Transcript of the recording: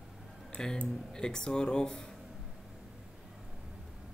And XOR of.